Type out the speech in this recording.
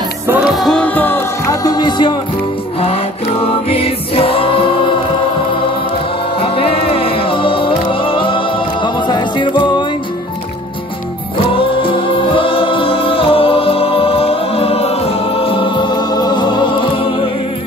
Todos juntos, a tu misión. A tu misión. Amén. Vamos a decir voy.